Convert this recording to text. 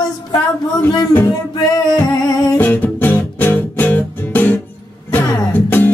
It's probably maybe.